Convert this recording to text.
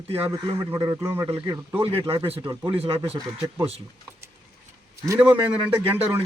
50 కిలోమీటర్లు, 120 కిలోమీటర్లకి టోల్ గేట్లు ఆపేసేటోళ్ళు, పోలీసులు ఆపేసేటోళ్ళు, చెక్ పోస్టులు. మినిమం ఏంటంటే గంట 2.